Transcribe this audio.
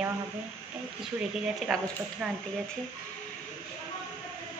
নেওয়া হবে। এই কিছু রেখে গেছে, কাগজপত্র আনতে গেছে।